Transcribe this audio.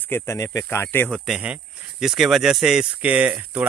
इसके तने पे कांटे होते हैं, जिसके वजह से इसके तोड़ा।